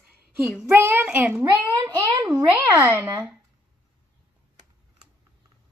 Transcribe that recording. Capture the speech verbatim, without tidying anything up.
He ran and ran and ran.